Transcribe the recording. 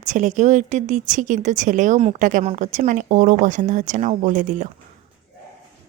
ছেলেকেও একটু দিচ্ছি, কিন্তু ছেলেও মুখটা কেমন করছে, মানে ওরও পছন্দ হচ্ছে না, ও বলে দিল।